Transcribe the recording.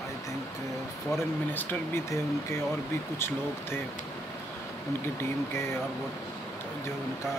I think foreign minister भी थे उनके, और भी कुछ लोग थे उनकी टीम के, और वो जो उनका।